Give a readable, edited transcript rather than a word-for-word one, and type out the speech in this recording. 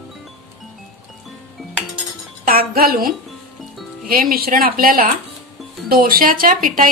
ताक घालून हे मिश्रण आपल्याला डोश्याच्या पिठा